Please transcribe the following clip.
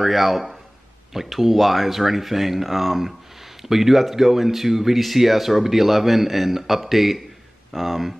Out like tool wise or anything. But you do have to go into VDCS or OBD11 and update.